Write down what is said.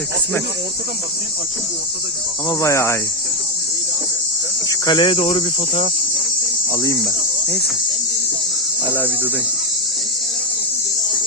Kısmet. Ama bayağı iyi. Şu kaleye doğru bir fotoğraf alayım ben. Neyse. Hala videodayım.